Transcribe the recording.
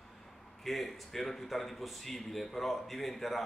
Che spero il più tardi possibile, però diventerà